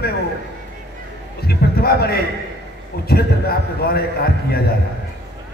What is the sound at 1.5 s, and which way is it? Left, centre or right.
A man's voice, left.